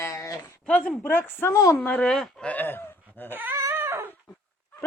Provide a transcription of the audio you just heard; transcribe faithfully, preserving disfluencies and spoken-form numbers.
Tazım bıraksana onları.